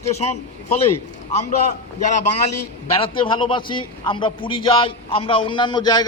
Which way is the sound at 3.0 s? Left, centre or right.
Centre.